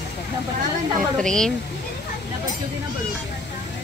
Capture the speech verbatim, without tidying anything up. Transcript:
बेहतरीन।